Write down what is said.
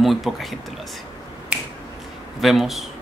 Muy poca gente lo hace. Nos vemos.